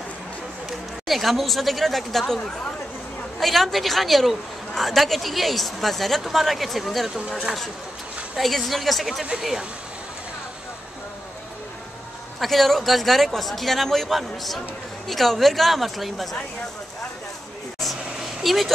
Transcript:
გამოუსადეგრად დატოვილია. აი რამდენი ხანია რომ დაკეტილია ის ბაზარი, რატომ არ აკეთებენ და რატომ არ შევხვდით? რა ეგ ძნელი გასაკეთებელია? აქედან რო გარეკვას, იქიდან ამოიყვანონ ისინი. იქ ვერ გაამართლა იმ ბაზარმა. იმიტომ.